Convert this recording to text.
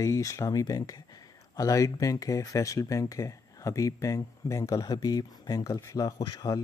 इस्लामी bank है, allied bank है, Faisal bank है, हबीब बैंक, बैंक अल हबीब, बैंक अल फलाह, खुशहाल।